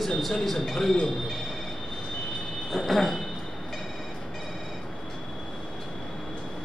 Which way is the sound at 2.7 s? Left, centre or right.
Centre.